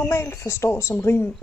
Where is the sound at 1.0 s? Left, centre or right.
Left.